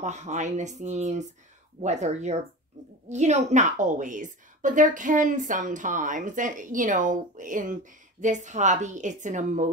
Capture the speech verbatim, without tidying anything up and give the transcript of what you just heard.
Behind the scenes, whether you're, you know, not always, but there can sometimes, you know, in this hobby, it's an emotional.